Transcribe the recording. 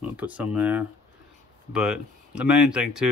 I'm gonna put some there. But the main thing too